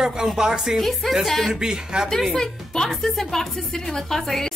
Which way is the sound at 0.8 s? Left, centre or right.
Centre.